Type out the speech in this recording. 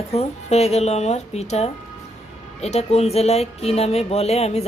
দেখো হয়ে গেল আমার পিঠা। এটা কোন জেলায় কি নামে বলে আমি।